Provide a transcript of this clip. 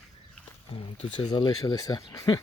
Тут ще залишилися.